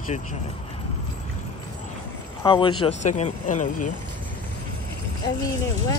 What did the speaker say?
How was your second interview? I mean, it went.